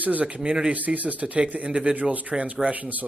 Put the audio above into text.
A community ceases to take the individual's transgressions so